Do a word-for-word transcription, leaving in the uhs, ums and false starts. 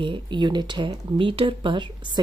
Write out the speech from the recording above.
Unit है metre पर।